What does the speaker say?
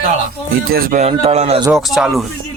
Hiteshbhai અંટાળાના jokes ચાલુ.